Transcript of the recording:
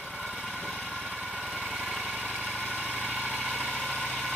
(no speech)